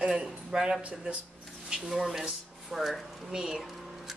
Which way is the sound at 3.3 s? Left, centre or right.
Centre.